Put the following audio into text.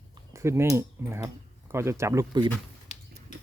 ขึ้นนี่นะครับ ก็จะจับลูกปืน